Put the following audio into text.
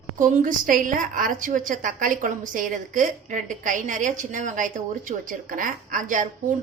கொங்கு ஸ்டைலில் அரைச்சி வச்ச தக்காளி குழம்பு செய்கிறதுக்கு 2 கை நிறையா சின்ன வெங்காயத்தை உரித்து வச்சுருக்கிறேன். 5-6 பூண்டு.